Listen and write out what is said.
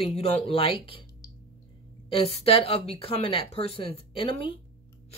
You don't like, instead of becoming that person's enemy,